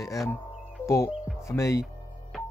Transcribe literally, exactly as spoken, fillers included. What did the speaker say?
M. But for me,